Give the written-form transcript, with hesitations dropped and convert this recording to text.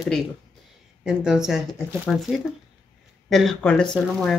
Trigo. Entonces, estos pancitos, de los cuales solo me voy a